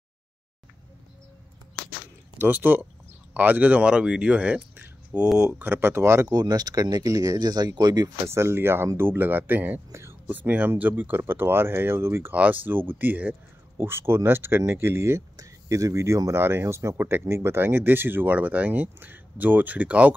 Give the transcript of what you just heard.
दोस्तों, आज का जो हमारा वीडियो है वो खरपतवार को नष्ट करने के लिए है। जैसा कि कोई भी फसल या हम दूब लगाते हैं, उसमें हम जब भी खरपतवार है या जो भी घास जो उगती है उसको नष्ट करने के लिए ये जो वीडियो हम बना रहे हैं उसमें आपको टेक्निक बताएंगे, देसी जुगाड़ बताएंगे, जो छिड़काव।